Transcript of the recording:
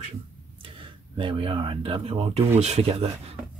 There we are, and I do always forget that.